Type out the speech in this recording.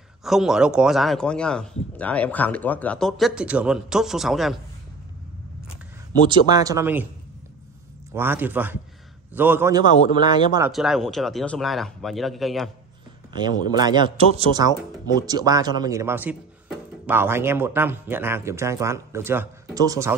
Không ở đâu có giá này có nhá. Giá này em khẳng định các bác giá tốt nhất thị trường luôn. Chốt số 6 cho em. 1.350.000. Quá tuyệt vời. Rồi có nhớ vào ủng hộ cho một like nhé, bác nào chưa like ủng hộ cho là tí nó số like nào và nhớ đăng ký kênh em. Anh em ủng hộ cho một like nhá. Chốt số 6, 1.350.000 bao ship. Bảo hành em 1 năm, nhận hàng kiểm tra thanh toán, được chưa? Chốt số 6.